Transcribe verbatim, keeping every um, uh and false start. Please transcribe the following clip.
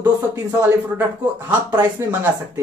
दो सौ तीन सौ वाले प्रोडक्ट को हाफ प्राइस में मंगा सकते हैं।